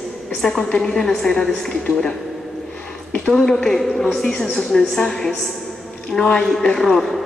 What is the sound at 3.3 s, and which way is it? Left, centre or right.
A woman's voice, centre.